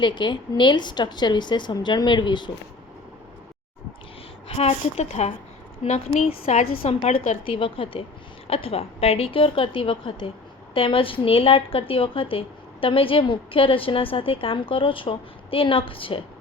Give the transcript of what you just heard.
એટલે કે nail structure વિશે સમજણ મેળવીશું. હાથ તથા નખની સાજ સંભાળ કરતી વખતે અથવા પેડિક્યોર કરતી વખતે તેમજ નેલ આર્ટ કરતી વખતે તમે જે મુખ્ય રચના સાથે કામ કરો છો તે નખ છે.